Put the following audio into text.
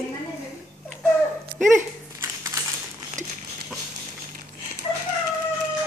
Ini.